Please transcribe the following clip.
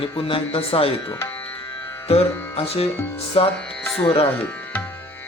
पुन्हा एकदा सा येतो. तर असे 7 स्वर आहेत.